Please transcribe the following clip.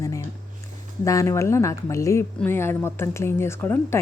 నేను. దానివల్ల నాకు మళ్ళీ అది మొత్తం క్లీన్ చేసుకోవడం టైం.